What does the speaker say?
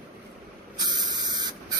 (no speech)